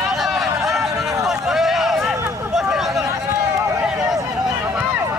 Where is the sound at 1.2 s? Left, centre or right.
Centre.